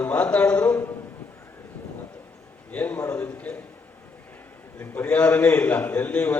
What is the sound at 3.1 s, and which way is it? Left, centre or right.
Speech, left.